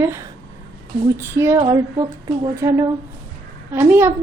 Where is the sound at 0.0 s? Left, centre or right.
Centre.